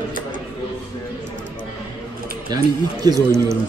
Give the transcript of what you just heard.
Yani ilk kez oynuyorum.